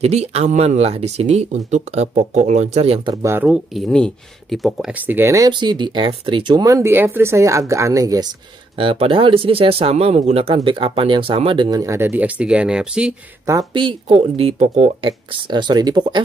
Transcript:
Jadi aman lah di sini untuk Poco Launcher yang terbaru ini di Poco X3 NFC, di F3. Cuman di F3 saya agak aneh guys. Padahal di sini saya sama menggunakan backupan yang sama dengan yang ada di X3 NFC, tapi kok di Poco di Poco.